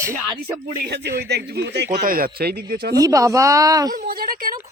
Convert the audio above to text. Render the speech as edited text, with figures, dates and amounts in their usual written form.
আরিসা পড়ে গেছে ওই দেখ মোজায়। কোথায় যাচ্ছে? এই দিক দিয়ে চলো। ই বাবা। মোজাটা কেন?